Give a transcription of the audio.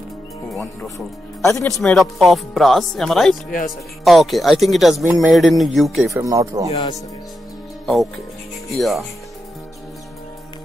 Wonderful. I think it's made up of brass, am I right? Yes, sir. Okay, I think it has been made in UK, if I'm not wrong. Yes, sir. Yes. Okay, yeah.